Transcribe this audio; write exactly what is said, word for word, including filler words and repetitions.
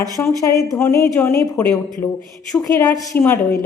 সংসারে ধনে জনে ভরে উঠল, সুখের আর সীমা রইল।